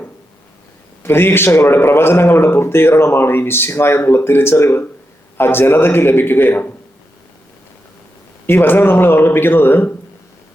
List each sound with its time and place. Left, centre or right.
1.0 s speech: left
8.4 s speech: left